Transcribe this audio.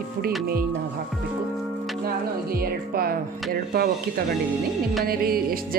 ಪುಡಿ ಮೇಯ್ನಾಗಿ ಹಾಕಬೇಕು. ನಾನು ಇಲ್ಲಿ 2 ಪಾವು ಅಕ್ಕಿ ತಗೊಂಡಿದ್ದೀನಿ. ನಿಮ್ಮ ಮನೇಲಿ ಎಷ್ಟು ಜನ.